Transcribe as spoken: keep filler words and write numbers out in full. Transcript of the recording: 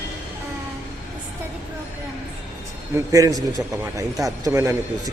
Study programs. మీ parents గురించి ఒక్క మాట. ఇంత అద్భుతమైన మీకు.